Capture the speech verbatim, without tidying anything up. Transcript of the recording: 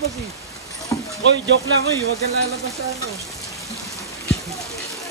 Uy, joke lang, uy. Huwag kang lalabas sa ano.